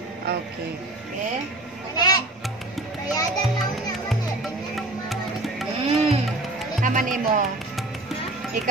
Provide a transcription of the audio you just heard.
Okay. Okay. Bayadan na unya man eh. Tingnan mo mama. Haman imo.